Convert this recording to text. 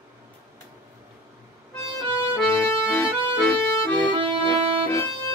(no speech)